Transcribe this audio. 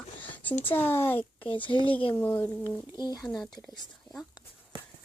진짜 이렇게 젤리 괴물이 하나 들어있어요.